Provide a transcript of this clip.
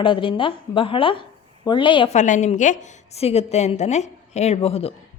ಮಾಡೋದ್ರಿಂದ ಬಹಳ ಒಳ್ಳೆಯ ಫಲ ನಿಮಗೆ ಸಿಗುತ್ತೆ ಅಂತಲೇ ಹೇಳಬಹುದು.